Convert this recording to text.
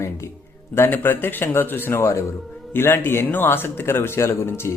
ఏంటి? దాన్ని ప్రత్యక్షంగా చూసిన వారెవరు? ఇలాంటి ఎన్నో ఆసక్తికర విషయాల గురించి.